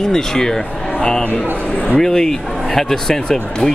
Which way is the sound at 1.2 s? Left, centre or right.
Left.